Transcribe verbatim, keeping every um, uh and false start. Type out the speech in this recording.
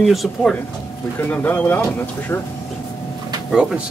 Support. Yeah, we couldn't have done it without them, that's for sure. We're open.